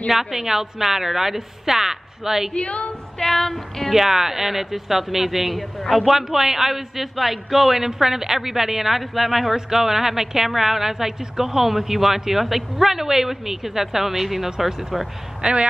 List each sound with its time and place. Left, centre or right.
0.1 s a man's voice: centre
2.5 s a woman's voice: left
3.2 s music: centre
3.9 s a man's voice: centre
6.1 s a man's voice: centre
15.4 s speech: right